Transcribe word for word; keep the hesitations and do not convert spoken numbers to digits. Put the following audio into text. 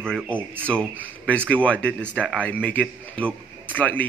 very old. So basically what I did is that I make it look slightly.